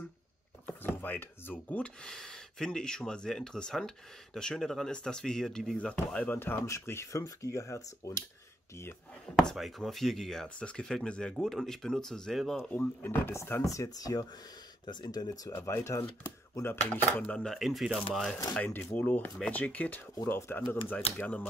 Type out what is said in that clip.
Soweit, so gut. Finde ich schon mal sehr interessant. Das Schöne daran ist, dass wir hier die, wie gesagt, Dualband haben, sprich 5 GHz und die 2,4 GHz. Das gefällt mir sehr gut und ich benutze selber, um in der Distanz jetzt hier das Internet zu erweitern, unabhängig voneinander, entweder mal ein Devolo Magic Kit oder auf der anderen Seite gerne mal